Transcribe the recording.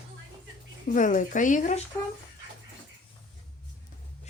Велика іграшка.